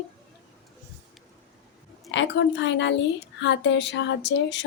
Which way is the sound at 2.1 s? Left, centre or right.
Left.